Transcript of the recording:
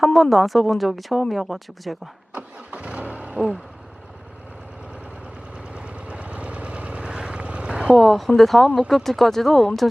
한 번도 안 써본 적이 처음이어가지고 제가. 오. 와, 근데 다음 목적지까지도 엄청